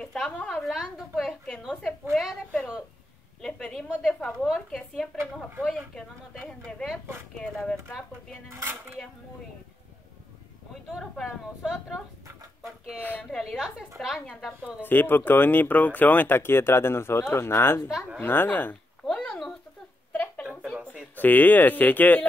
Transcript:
Estamos hablando pues que no se puede, pero les pedimos de favor que siempre nos apoyen, que no nos dejen de ver, porque la verdad pues vienen unos días muy, muy duros para nosotros, porque en realidad se extraña andar todos juntos. Sí, porque hoy ni producción está aquí detrás de nosotros, no, nada, nada. Solo nosotros tres peloncitos. Sí, es que...